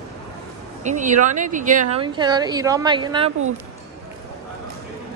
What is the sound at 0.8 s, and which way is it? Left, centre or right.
A woman's voice, centre.